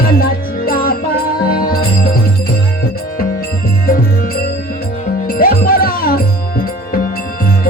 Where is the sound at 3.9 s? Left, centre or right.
Left.